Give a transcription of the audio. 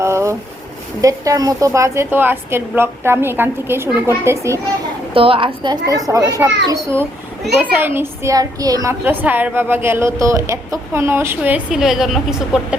1:30টার মতো বাজে। তো আজকের ব্লগটা আমি এখান থেকেই শুরু করতেছি। তো আস্তে আস্তে সব কিছু গোছাই নিচ্ছি আর কি। এইমাত্র সায়ের বাবা গেল, তো এতক্ষণ ও শুয়েছিল, এজন্য কিছু করতে